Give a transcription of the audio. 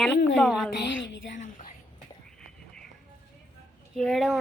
వెనక్కి పోవాలి. తయారీ విధానం. ఏడే.